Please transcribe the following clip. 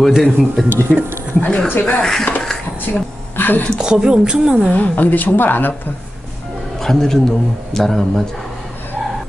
되는 거 아니에요? 아니요, 제가 지금 겁이 엄청 많아요. 아, 근데 정말 안 아파. 바늘은 너무 나랑 안 맞아.